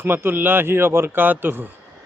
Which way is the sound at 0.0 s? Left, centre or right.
Right.